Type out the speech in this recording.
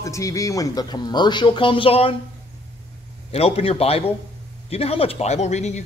The TV when the commercial comes on and open your Bible? Do you know how much Bible reading you